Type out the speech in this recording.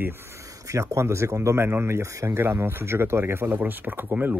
Fino a quando secondo me non gli affiancheranno un altro giocatore che fa il lavoro sporco come lui.